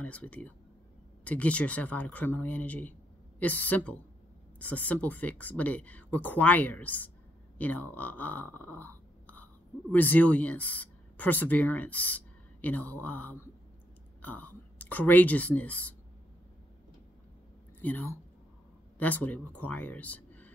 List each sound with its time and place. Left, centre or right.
0.0 s speech: centre
17.8 s speech: centre